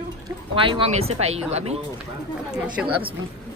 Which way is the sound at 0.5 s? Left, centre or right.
Centre.